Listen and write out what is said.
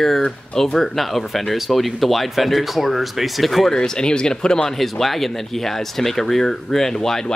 Over, not over fenders, what would you, the wide fenders? The quarters, basically. The quarters, and he was going to put them on his wagon that he has to make a rear end wide.